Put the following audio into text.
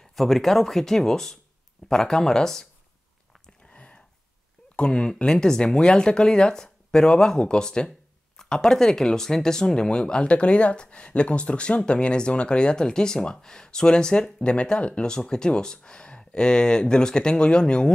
Fabricar objetivos para cámaras con lentes de muy alta calidad, pero a bajo coste. Aparte de que los lentes son de muy alta calidad, la construcción también es de una calidad altísima. Suelen ser de metal los objetivos. De los que tengo yo,